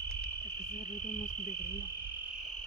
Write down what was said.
Es que ese ruido no es de grillo.